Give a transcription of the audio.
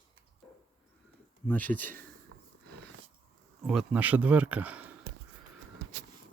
Значить, от наша дверка.